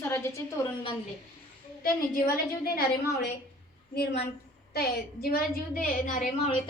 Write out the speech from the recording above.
स्वराज्याचे तोरण बांधले. त्यांनी जीवाला जीव देणारे मावळे.